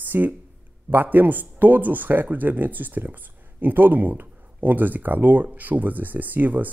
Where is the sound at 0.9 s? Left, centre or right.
Right.